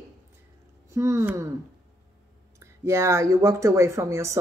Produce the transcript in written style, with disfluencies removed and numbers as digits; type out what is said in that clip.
Yeah, you walked away from your